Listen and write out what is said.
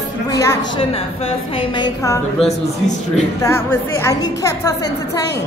Reaction, that first haymaker. The rest was history. That was it. And you kept us entertained.